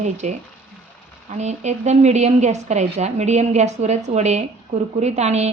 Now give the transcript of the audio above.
घ्यायचे आणि एकदम मीडियम गॅस करायचा. मीडियम गॅसवरच वडे कुरकुरीत आणि.